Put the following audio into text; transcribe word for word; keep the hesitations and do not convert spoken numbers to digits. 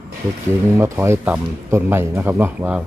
รถเก๋งมาถอยต่ำต้นไม้นะครับเนาะว่า